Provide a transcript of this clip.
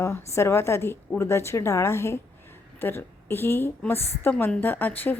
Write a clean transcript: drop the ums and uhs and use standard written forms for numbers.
सर्वात आधी उडदाची डाळ आहे, तर ही मस्त मंद आचेवर.